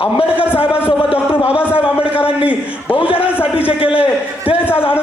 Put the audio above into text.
Ambedkar साहेबांसोबत doctor Babasaheb आंबेडकरांनी बहुजनांसाठी जे केलंय तेच आज.